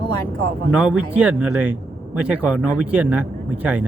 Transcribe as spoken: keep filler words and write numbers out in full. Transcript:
มื่อวานเกาะฝั่ง Norwegian อะไร ไม่ใช่เกาะ Norwegian นะ ไม่ใช่นะ.